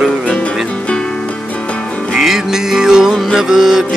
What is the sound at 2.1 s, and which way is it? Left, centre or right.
Music, centre.